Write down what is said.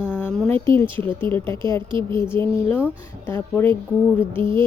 মনে হয় তিল ছিল, তিলটাকে আর কি ভেজে নিল, তারপরে গুড় দিয়ে।